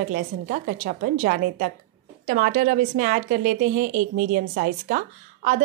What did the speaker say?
लहसुन का कच्चापन जाने तक। टमाटर अब इसमें ऐड कर लेते हैं एक मीडियम साइज़ का।